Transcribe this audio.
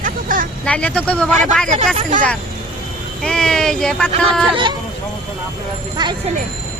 নাইলে তো কইব বলে বাইরে প্যাসেঞ্জার। এই যে পাথর। ভাই ছেলে।